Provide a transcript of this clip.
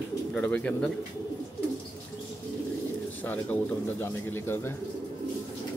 डड़बे के अंदर। सारे कबूतर अंदर जाने के लिए कर रहे हैं।